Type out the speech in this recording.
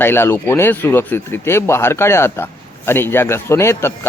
લોકોને સુરક્ષિત રીતે બહાર કાઢ્યા હતા અને ઇજાગ્રસ્તોને તત્કાલ.